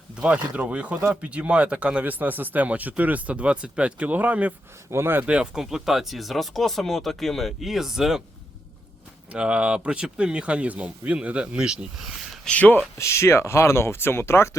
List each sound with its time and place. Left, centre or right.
0.2 s speech: centre
4.9 s speech: right
5.2 s speech: centre
9.3 s speech: centre
12.5 s speech: left
13.0 s speech: left